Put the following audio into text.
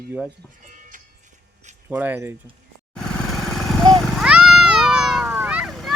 ગયું આજ. ઢોળાઈ રહી છે.